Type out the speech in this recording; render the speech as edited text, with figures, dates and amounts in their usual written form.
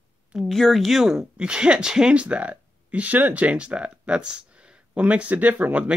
You're you. You can't change that. You shouldn't change that. That's what makes it different. What makes